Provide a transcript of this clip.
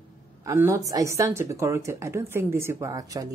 I stand to be corrected. I don't think these people are actually